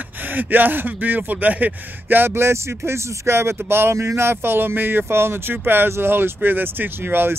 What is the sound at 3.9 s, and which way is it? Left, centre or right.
Speech, right.